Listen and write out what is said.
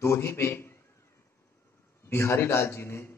दोहे में बिहारी लाल जी ने।